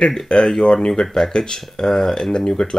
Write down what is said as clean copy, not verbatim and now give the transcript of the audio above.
Your NuGet package in the NuGet.